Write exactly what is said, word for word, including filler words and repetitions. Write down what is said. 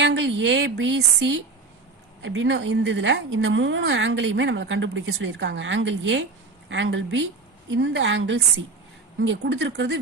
Angle ABC அப்படின்னு இந்த இதில் இந்த மூணு ஆங்கிளையுமே நம்மளை கண்டுபிடிக்க சொல்லியிருக்காங்க. Angle A, angle B, இந்த ஆங்கிள் சி. இங்கே கொடுத்துருக்கிறது.